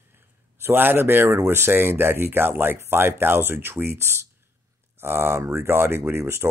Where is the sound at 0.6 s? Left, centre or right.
Right.